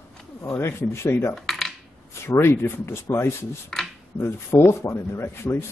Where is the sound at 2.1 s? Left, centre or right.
Left.